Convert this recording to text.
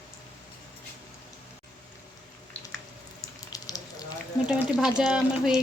মোটামুটি ভাজা আমার হয়ে।